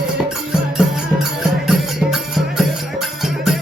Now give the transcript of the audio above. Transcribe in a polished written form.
(no speech)